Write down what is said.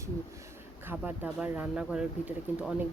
খাবার দাবার রান্নাঘরের ভিতরে কিন্তু অনেক।